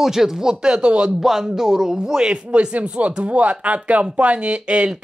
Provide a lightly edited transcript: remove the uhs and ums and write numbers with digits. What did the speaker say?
Получит вот эту вот бандуру Wave 800 Ватт от компании.